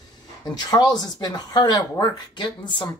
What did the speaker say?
And Charles has been hard at work getting some